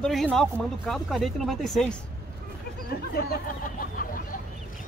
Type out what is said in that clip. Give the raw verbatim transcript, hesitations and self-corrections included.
Original, comando K do Kadett noventa e seis.